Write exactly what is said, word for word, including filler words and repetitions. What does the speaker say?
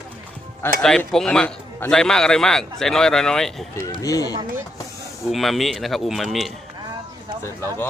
ใส่ผงมาก อันนี้ ใส่มากอะไรมาก ใส่น้อยอะไรน้อย โอเคนี่ อูมามินะครับอูมามิ เสร็จเราก็